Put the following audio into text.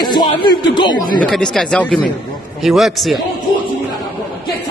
So I moved the goal. Look at this guy's argument. He works here. Don't talk to me like that, brother. Get